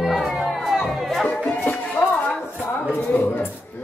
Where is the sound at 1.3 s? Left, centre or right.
Left.